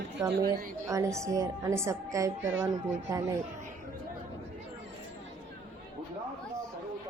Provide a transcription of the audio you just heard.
Comment અને share અને subscribe કરવાનું ભૂલતા નહીં. ગુજરાતના.